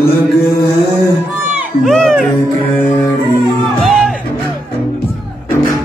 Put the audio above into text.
लगे। बातें।